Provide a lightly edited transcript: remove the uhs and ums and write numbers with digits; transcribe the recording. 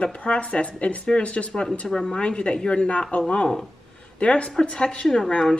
The process, and Spirit is just wanting to remind you that you're not alone. There's protection around.